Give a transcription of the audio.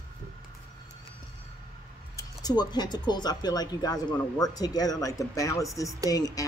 Two of Pentacles, I feel like you guys are going to work together, like to balance this thing